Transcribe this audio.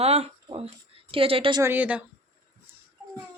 ও, ঠিক আছে, এটা সরিয়ে দাও।